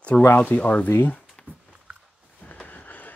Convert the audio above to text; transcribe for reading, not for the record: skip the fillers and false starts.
throughout the RV.